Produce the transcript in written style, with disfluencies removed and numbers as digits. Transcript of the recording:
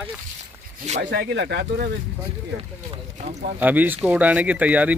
भाई साइकिल हटा दो रे। अभी इसको उड़ाने की तैयारी।